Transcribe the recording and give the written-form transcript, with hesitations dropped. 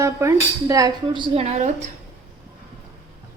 आपण ड्रायफ्रूट्स घेणार आहोत.